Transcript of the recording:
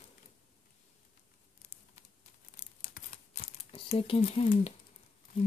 Second hand.